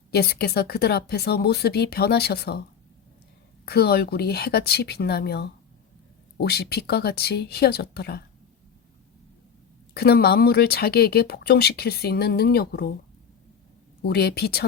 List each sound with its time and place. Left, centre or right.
0.1 s speech: left
3.7 s speech: left
9.9 s speech: left
14.1 s speech: left